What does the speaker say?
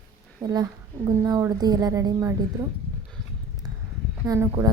ಎಲ್ಲ ಗುನ್ನ ಹೊಡೆದು ಎಲ್ಲ ರೆಡಿ ಮಾಡಿದರು. ನಾನು ಕೂಡ.